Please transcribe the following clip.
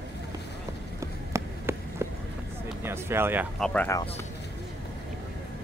Sydney, Australia Opera House.